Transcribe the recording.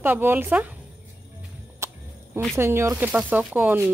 Esta bolsa, un señor que pasó con